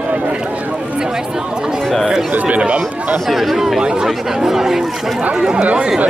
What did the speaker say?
So there's been a bump. Seriously painful race.